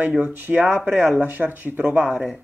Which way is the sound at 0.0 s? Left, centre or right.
Right.